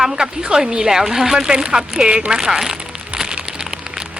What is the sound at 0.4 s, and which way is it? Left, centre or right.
Speech, right.